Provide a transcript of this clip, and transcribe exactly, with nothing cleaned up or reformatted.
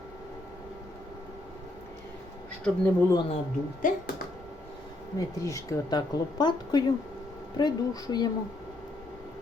Щоб не було надуте, ми трішки отак лопаткою придушуємо.